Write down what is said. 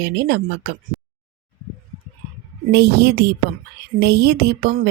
నమ్మకం. నెయ్యి దీపం. నెయ్యి దీపం.